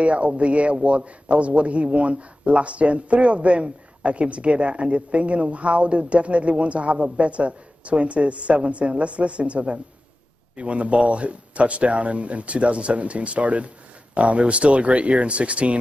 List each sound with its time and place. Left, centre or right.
0.0 s a man's voice: right